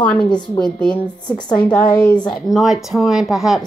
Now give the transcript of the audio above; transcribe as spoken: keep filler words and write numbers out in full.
Timing is within sixteen days, at night time perhaps.